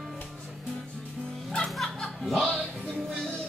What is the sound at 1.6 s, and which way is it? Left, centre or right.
Music, centre.